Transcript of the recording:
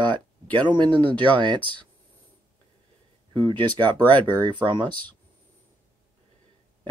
Got Gettleman and the Giants, who just got Bradbury from us.